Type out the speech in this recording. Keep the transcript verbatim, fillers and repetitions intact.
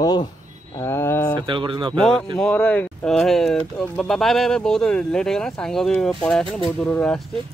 ହଉ। ସେତେବେଳେ ପର୍ଯ୍ୟନ୍ତ ଅପେକ୍ଷା। ମୋର ବାଏ ବାଏ, ବହୁତ ଲେଟ୍ ହେଇଗଲାଣି, ସାଙ୍ଗ ବି ପଳେଇ ଆସିଲେଣି, ବହୁତ ଦୂରରୁ ଆସିଛି।